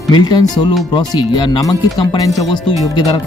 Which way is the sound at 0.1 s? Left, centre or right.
Centre.